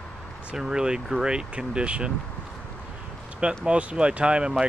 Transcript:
It's in really great condition. Spent most of my time in my